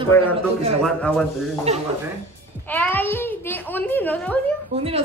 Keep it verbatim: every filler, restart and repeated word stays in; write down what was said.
Juega toques, aguanta, aguanta, aguanta, ¿eh? Ay, un dinosaurio. Un dinosaurio.